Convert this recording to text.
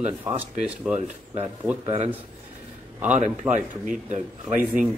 And fast-paced world where both parents are employed to meet the rising